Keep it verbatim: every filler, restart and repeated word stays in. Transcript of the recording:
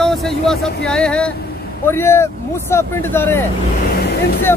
से युवा साथी आए हैं और ये मूसा पिंड जा रहे हैं। इनसे।